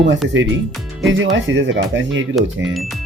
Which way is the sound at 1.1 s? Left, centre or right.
Right.